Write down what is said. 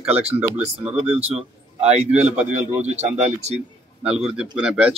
Collection డబ్బులు ఇస్తున్నారో తెలుసు. ఆ 5,000 10,000 రోజు చందాలు ఇచ్చి నలుగురు తిప్పుకునే బ్యాచ్.